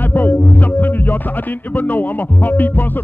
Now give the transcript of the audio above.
5-0. Jumped in the yard that I didn't even know. I'm a heartbeat.